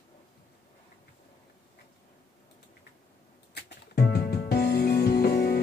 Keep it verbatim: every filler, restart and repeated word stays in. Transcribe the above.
(no speech)